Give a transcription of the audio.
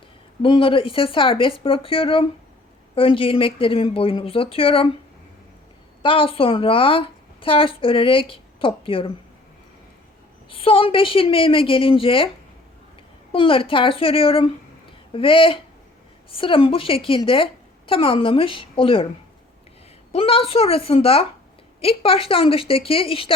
Bunları ise serbest bırakıyorum. Önce ilmeklerimin boyunu uzatıyorum. Daha sonra ters örerek topluyorum. Son 5 ilmeğime gelince bunları ters örüyorum ve sıramı bu şekilde tamamlamış oluyorum. Bundan sonrasında ilk başlangıçtaki işlem